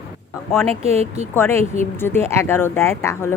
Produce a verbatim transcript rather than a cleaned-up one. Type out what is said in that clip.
অনেকে কি করে, হিপ যদি এগারো দেয় তাহলে।